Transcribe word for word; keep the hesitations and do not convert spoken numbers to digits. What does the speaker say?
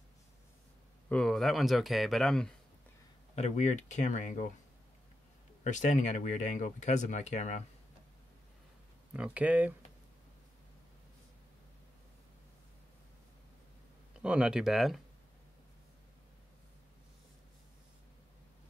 Oh, that one's okay, but I'm at a weird camera angle. Or standing at a weird angle because of my camera. Okay. Well, not too bad.